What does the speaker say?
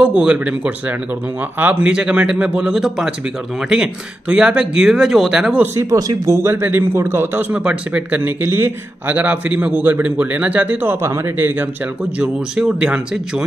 Google पे redeem code send कर दूंगा। आप नीचे कमेंट में बोलोगे तो 5 भी कर दूंगा, ठीक है। तो यहाँ पे गिव अवे जो होता है ना वो सिर्फ और सिर्फ गूगल पे रिडीम कोड का होता है। उसमें पार्टिसिपेट करने के लिए अगर आप फ्री में गूगल पे रिडीम कोड लेना चाहते हैं तो आप हमारे टेलीग्राम चैनल को जरूर से और ध्यान से ज्वाइन।